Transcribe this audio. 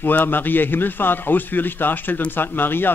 wo er Maria Himmelfahrt ausführlich darstellt und sagt, Maria